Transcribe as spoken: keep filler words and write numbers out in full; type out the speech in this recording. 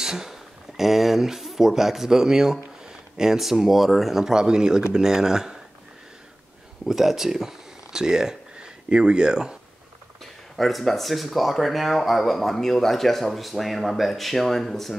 And four packets of oatmeal and some water, and I'm probably gonna eat like a banana with that too. So yeah, here we go. All right, it's about six o'clock right now. I let my meal digest. I was just laying in my bed chilling, listening.